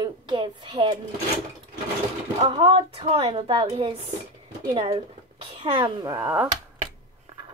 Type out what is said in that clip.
Give him a hard time about his, you know, camera.